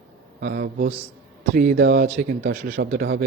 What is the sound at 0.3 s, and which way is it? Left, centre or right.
Speech, right.